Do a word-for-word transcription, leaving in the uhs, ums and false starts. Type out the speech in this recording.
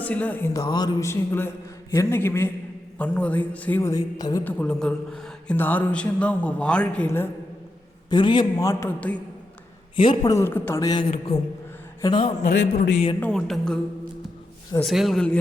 சில இந்த ஆறு விஷயங்களை என்றைக்குமே பண்ணுவதை செய்வதை தவிர்த்து கொள்ளுங்கள். இந்த ஆறு விஷயந்தான் உங்கள் வாழ்க்கையில் பெரிய மாற்றத்தை ஏற்படுவதற்கு தடையாக இருக்கும். ஏன்னா நிறைய பேருடைய எண்ண ஓட்டங்கள், செயல்கள்.